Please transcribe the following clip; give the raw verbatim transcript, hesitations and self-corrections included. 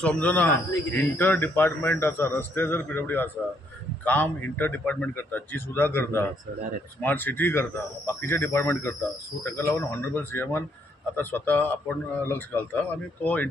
समजना inter department आसा, रस्ते जर पीडब्ल्यूडी आसा, काम इंटर डिपार्टमेंट करता, जी सुद्दां करता, स्मार्ट सिटी करता, बाकीचे डिपार्टमेंट करता. सो ताका लागून ऑनरेबल सीएमान आतां स्वता आपण लक्ष घालता आनी तो.